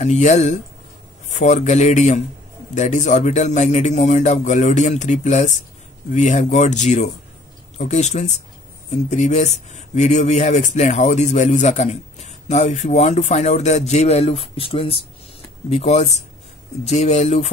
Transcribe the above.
And L for gadolinium, that is orbital magnetic moment of gadolinium 3 plus, we have got 0. Okay students, in previous video we have explained how these values are coming. Now if you want to find out the J value students, because J value